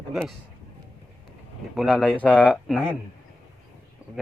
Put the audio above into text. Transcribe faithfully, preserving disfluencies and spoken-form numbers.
Ito guys. Hindi po lalayo sa nine.